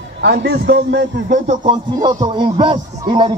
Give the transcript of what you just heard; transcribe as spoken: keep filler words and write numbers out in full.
And this government is going to continue to invest in education.